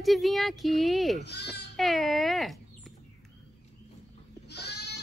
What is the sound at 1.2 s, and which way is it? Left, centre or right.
Speech, left.